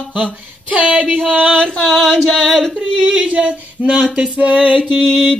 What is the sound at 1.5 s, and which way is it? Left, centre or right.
Female singing, centre.